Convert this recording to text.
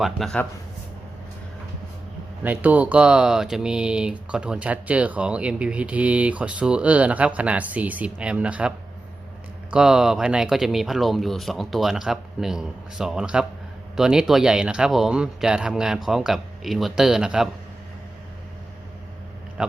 วัตต์นะครับ ในตู้ก็จะมี control charger ของ MPPT Suer นะครับ ขนาด 40 แอมป์นะครับ ก็ภายในก็จะมีพัดลมอยู่ 2 ตัวนะครับ 1 2 นะครับ ตัวนี้ตัวใหญ่นะครับผมจะทำงานพร้อมกับอินเวอร์เตอร์นะครับ แล้ว